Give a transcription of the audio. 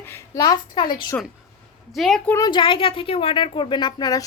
Last collection, যে কোনো জায়গা থেকে অর্ডার করবেন আপনারা।